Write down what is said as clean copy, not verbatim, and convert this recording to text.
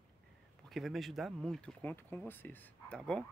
Porque vai me ajudar muito, eu conto com vocês, tá bom?